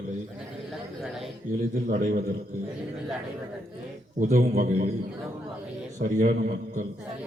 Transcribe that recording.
எளிதில் அடைவதற்கு உதவும் வகையில் சரியான மக்கள்.